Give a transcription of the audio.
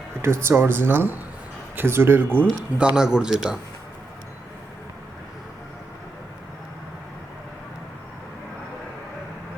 এটা হচ্ছে অরিজিনাল খেজুরের গুড়, দানা গুড় যেটা।